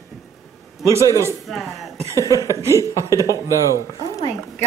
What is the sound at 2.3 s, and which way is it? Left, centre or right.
Speech, right.